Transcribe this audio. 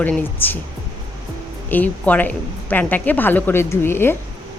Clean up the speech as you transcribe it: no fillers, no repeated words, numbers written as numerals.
করে নিচ্ছি। এই কড়াই প্যানটাকে ভালো করে ধুয়ে।